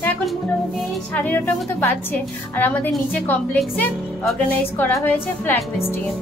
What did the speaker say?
এখন মোটামুটি 9:30 মতো বাজছে, আর আমাদের নিচে কমপ্লেক্সে অর্গানাইজ করা হয়েছে ফ্ল্যাগ হোয়েস্টিং এর।